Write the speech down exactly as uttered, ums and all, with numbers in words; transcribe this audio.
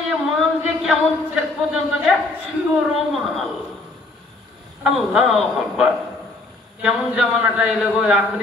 মাল যে কেমন শেষ পর্যন্ত যে শুয়োরও মাল। আল্লাহু আকবার, কেমন জামানাটা এলো গো আখরি।